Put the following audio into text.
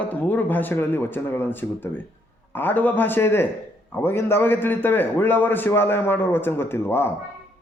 3 ಭಾಷೆಗಳಲ್ಲಿ ವಚನಗಳನ್ನು ಸಿಗುತ್ತವೆ. ಆಡುವ ಭಾಷೆ ಇದೆ, ಅವಾಗಿಂದ ಅವಾಗೆ ತಿಳಿತವೆ. ಉಳ್ಳವರು ಶಿವಾಲಯ ಮಾಡುವ ವಚನ ಗೊತ್ತಿಲ್ವಾ?